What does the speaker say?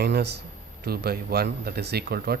Minus 2 by 1, that is equal to what?